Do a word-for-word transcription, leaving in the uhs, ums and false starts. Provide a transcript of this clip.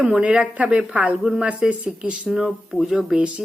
মনে রাখতে হবে, ফাল্গুন মাসে শ্রীকৃষ্ণ পুজো বেশি।